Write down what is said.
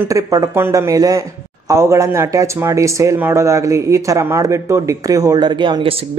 Entry ಪಡ್ಕೊಂಡ ಮೇಲೆ ಅವುಗಳನ್ನು attach ಮಾಡಿ ಸೇಲ್ ಮಾಡೋದಾಗಲಿ ಈ ಥರ ಮಾಡಿಬಿಟ್ಟು ಡಿಕ್ರಿ ಹೋಲ್ಡರ್ಗೆ ಅವನಿಗೆ.